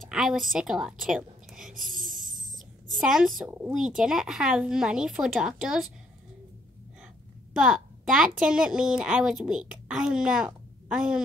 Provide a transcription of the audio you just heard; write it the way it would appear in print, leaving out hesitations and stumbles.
I was sick a lot too, since we didn't have money for doctors, but that didn't mean I was weak. I am.